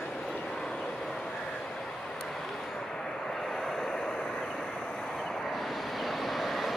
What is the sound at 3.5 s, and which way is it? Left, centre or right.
Vehicle, centre.